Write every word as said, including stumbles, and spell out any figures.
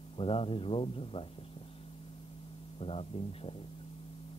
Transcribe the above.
Without his robes of righteousness, without being saved.